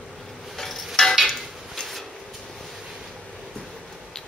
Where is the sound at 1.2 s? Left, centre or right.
Centre.